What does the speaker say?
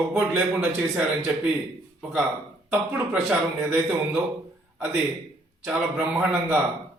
వక్ఫ్ board లేకుండా చేశారని చెప్పి ఒక తప్పుడు ప్రచారం ఏదైతే ఉందో అది చాలా బ్రహ్మాండంగా.